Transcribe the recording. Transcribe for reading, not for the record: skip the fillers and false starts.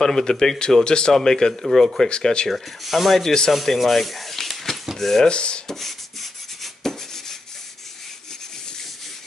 Fun with the big tool. Just I'll make a real quick sketch here. I might do something like this.